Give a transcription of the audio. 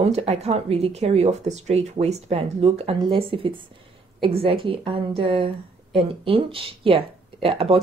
I can't really carry off the straight waistband look unless if it's exactly under an inch. Yeah, about